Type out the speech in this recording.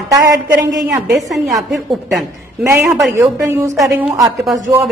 आटा ऐड करेंगे या बेसन या फिर उपटन। मैं यहाँ पर ये उपटन यूज कर रही हूँ, आपके पास जो।